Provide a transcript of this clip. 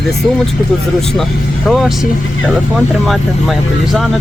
Сумочку, тут зручно гроші, телефон тримати, моя коліжаночка.